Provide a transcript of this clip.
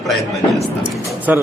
ప్రయత్నం చేస్తాం. సార్.